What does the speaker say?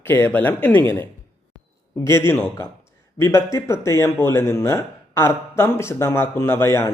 കേവലം എന്നിങ്ങനെ. ഗതി നോക്കാം. വിഭക്തി പ്രത്യയം പോലെ നിന്ന് അർത്ഥം വിശദമാക്കുന്നവയാണ്.